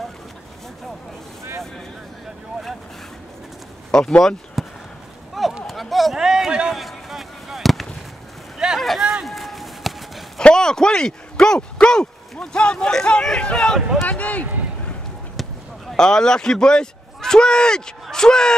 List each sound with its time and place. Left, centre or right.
3.9 s speech: centre
4.6 s a sound: centre
8.7 s run: centre
10.4 s speech: centre
14.0 s speech: left
15.4 s a sound: centre
16.0 s speech: centre